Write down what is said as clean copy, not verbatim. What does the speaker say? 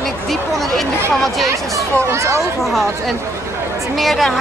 Ik diep onder de indruk van wat Jezus voor ons over had. En te meer daar.